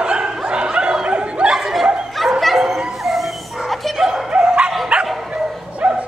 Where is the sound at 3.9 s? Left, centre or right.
Centre.